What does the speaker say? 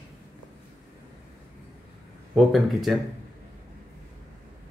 Open kitchen.